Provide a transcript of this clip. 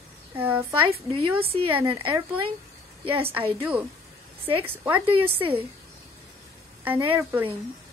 5. Do you see an airplane? Yes, I do. 6. What do you see? An airplane.